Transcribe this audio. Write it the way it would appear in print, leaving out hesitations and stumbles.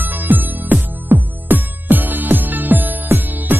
(no speech)